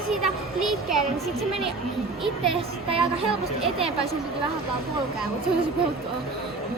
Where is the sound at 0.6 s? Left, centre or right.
Centre.